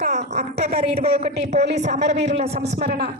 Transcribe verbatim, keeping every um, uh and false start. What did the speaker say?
October ఇరవై ఒకటి police అమరవీరుల సంస్మరణ.